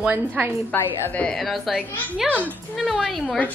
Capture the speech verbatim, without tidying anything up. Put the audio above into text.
One tiny bite of it, and I was like, yum, I don't want any more.